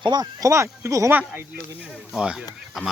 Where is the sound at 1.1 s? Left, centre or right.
Right.